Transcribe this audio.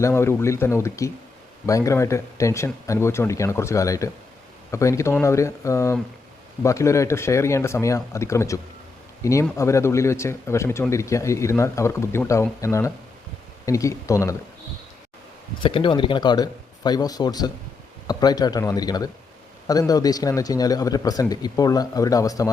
അവർ ഉള്ളിൽ തന്നെ ഒതുക്കി ഭയങ്കരമായിട്ട് ടെൻഷൻ അനുഭവിച്ചുകൊണ്ടിരിക്കുകയാണ് കുറച്ച് കാലമായിട്ട്. അപ്പോൾ എനിക്ക് തോന്നുന്നു അവർ ബാക്കിയുള്ളവരായിട്ട് ഷെയർ ചെയ്യേണ്ട സമയം അതിക്രമിച്ചു. ഇനിയും അവരത് ഉള്ളിൽ വെച്ച് വിഷമിച്ചുകൊണ്ടിരിക്കുക ഇരുന്നാൽ അവർക്ക് ബുദ്ധിമുട്ടാവും എന്നാണ് എനിക്ക് തോന്നുന്നത്. സെക്കൻഡ് വന്നിരിക്കുന്ന card five of swords upright ആയിട്ടാണ് വന്നിരിക്കുന്നത്. അതെന്താ ഉദ്ദേശിക്കുന്നതെന്ന് വെച്ച് കഴിഞ്ഞാൽ അവരുടെ പ്രസൻറ്റ്, ഇപ്പോൾ ഉള്ള അവരുടെ അവസ്ഥ.